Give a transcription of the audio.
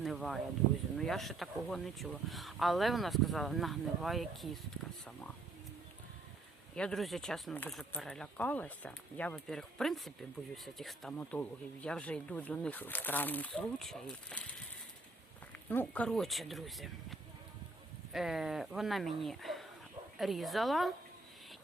Нагниває, друзі. Ну, я ще такого не чула. Але вона сказала, нагниває кістка сама. Я, друзі, чесно, дуже перелякалася. Я, во-первых, в принципі, боюся тих стоматологів. Я вже йду до них в крайнем случаї. Ну, коротше, друзі, вона мені різала.